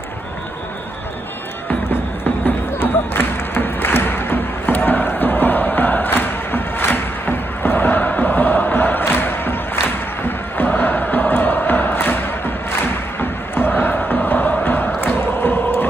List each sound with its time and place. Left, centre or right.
2.4 s music: left